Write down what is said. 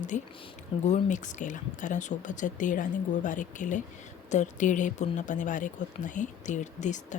गूळ मिक्स केला, कारण सोबत जर तीळ आणि गूळ बारीक केले तर तीळ हे पूर्णपणे बारीक होत नाही, तीळ दिसतात.